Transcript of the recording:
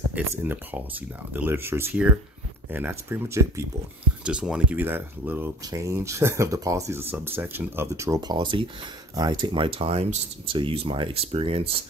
It's in the policy now. The literature is here, and that's pretty much it, people. Just want to give you that little change of the policy, a subsection of the Turo policy. I take my times to use my experience.